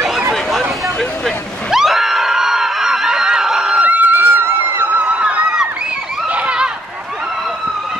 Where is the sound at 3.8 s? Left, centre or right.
Right.